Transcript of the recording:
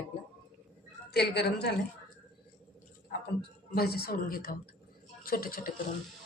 तेल गरम झालंय, आपण भजी सोडून घेत आहोत छोटे छोटे करून.